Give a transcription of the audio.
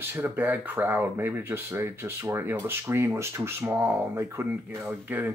Hit a bad crowd. Maybe they just weren't, you know, the screen was too small and they couldn't, you know, get in.